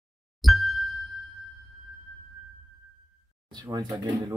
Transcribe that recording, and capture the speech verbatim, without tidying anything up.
Once again, the Lord.